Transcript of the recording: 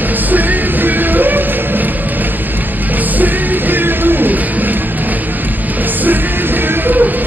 See you, see you, see you.